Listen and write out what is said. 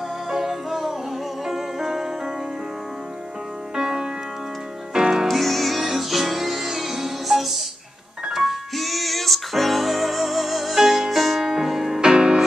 Lord. He is Jesus. He is Christ.